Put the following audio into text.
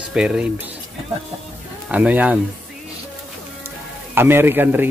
Spare ribs. Ano yan? American ribs.